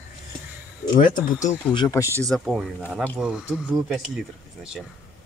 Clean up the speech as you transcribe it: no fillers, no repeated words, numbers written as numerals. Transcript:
Эта бутылка уже почти заполнена. Она была, тут было 5 литров изначально.